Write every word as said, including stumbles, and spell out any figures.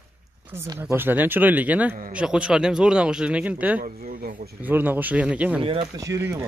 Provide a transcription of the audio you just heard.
Qizil. Boshlari ham chiroyli ekan, a? O'sha qo'chqorni ham zo'rdan qo'shilgan ekan, bitta. Zo'rdan qo'shilgan. Zo'rdan qo'shilgan ekan mana. Yana bitta sherigi bor.